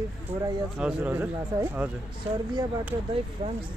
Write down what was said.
4IH। हजुर। भएको छ है। हजुर। सर्बियाबाट दाइ फ्रान्स।